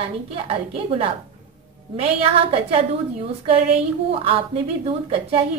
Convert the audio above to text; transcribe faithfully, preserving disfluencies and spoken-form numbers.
यानी कि अर्के गुलाब। मैं यहाँ कच्चा दूध यूज़ कर रही हूँ, आपने भी दूध कच्चा ही।